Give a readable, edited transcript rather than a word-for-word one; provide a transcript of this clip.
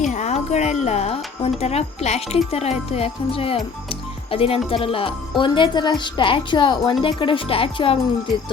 ಈ ಹಾವುಗಳೆಲ್ಲ ಒಂಥರ ಪ್ಲಾಸ್ಟಿಕ್ ಥರ ಇತ್ತು. ಯಾಕಂದರೆ ಅದೇನಂತಾರಲ್ಲ, ಒಂದೇ ಥರ ಸ್ಟ್ಯಾಚು, ಒಂದೇ ಕಡೆ ಸ್ಟ್ಯಾಚು ಆಗಿ ನಿಂತಿತ್ತು.